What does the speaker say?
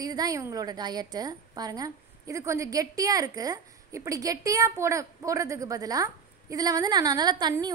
இதுதான் இவங்களோட டயட்டு. பாருங்கள், இது கொஞ்சம் கெட்டியாக இருக்குது. இப்படி கெட்டியாக போடுறதுக்கு பதிலாக இதில் வந்து நான் நல்லா தண்ணி.